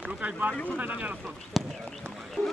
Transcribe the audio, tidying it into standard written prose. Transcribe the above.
Szukaj Daniela stąd.